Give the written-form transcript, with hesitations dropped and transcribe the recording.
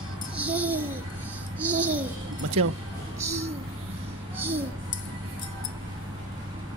Mateo.